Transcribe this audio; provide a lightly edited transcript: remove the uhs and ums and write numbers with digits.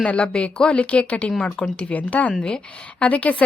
ಎಲ್ಲ ಬೇಕು, ಅಲ್ಲಿ ಕೇಕ್ ಕಟಿಂಗ್ ಮಾಡ್ಕೊತೀವಿ ಅಂತ ಅಂದ್ವಿ. ಅದಕ್ಕೆ.